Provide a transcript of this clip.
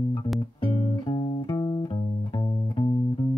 (no speech)